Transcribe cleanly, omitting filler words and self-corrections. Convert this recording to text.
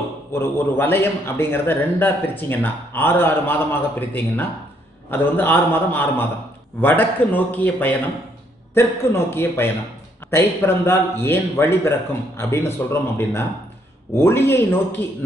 ஒரு வலயம் அப்படிங்கிறத ரெண்டா பிரிச்சிங்கன்னா, 6 6 மாதமாக பிரித்தீங்கன்னா அது வந்து 6 மாதம் 6 மாதம். வடக்கு நோக்கிய பயணம், தெற்கு நோக்கிய பயணம். தை பிறந்தால் ஏன் வழி பிறக்கும் அப்படின்னு சொல்றோம் அப்படின்னா, ஒளியை நோக்கி.